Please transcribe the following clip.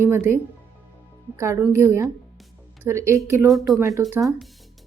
मध्ये काढून घेऊया. तर 1 किलो टोमॅटोचा.